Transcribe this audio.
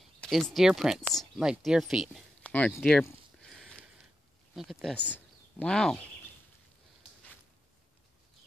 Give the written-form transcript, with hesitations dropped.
Is deer prints, like deer feet or deer. Look at this. Wow.